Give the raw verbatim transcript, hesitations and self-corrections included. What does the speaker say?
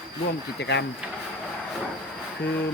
ร่วมกิจกรรม คือ